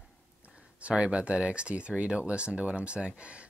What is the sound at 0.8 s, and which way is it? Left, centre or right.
Speech, right.